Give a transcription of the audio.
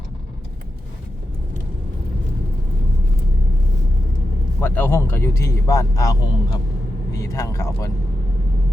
วัดอาฮงก็อยู่ที่บ้านอาฮงครับ นี่ทางเขาเพิ่น